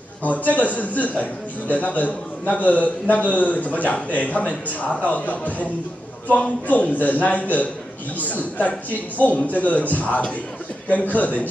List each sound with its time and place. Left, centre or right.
0.2 s a man's voice: left